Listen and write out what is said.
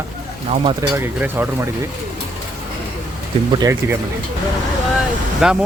ನಾವು ಮಾತ್ರ ಇವಾಗ egg rice order ಮಾಡಿದ್ವಿ. ತಿಂದ್ಬಿಟ್ಟು ಹೇಳ್ತೀವಿ ಆಮೇಲೆ. ದಾಮು.